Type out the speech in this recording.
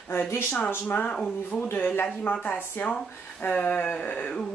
Des changements au niveau de l'alimentation.